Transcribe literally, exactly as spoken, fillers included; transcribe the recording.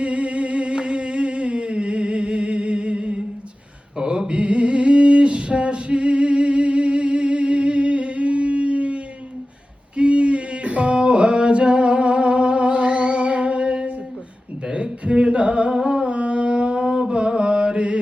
অবিশ্বাসী কি পাওয়া যায় দেখ না বারে।